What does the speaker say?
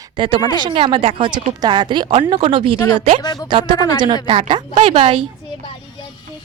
তাই তোমাদের সঙ্গে আমার দেখা হচ্ছে খুব তাড়াতাড়ি অন্য কোনো ভিডিওতে। ততক্ষণের জন্য tata, bye bye. বাড়ি যাচ্ছে।